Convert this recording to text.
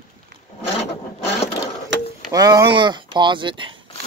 Well, I'm gonna pause it.